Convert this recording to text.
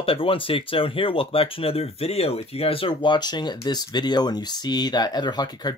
Up everyone, Takedown here. Welcome back to another video. If you guys are watching this video and you see that other hockey card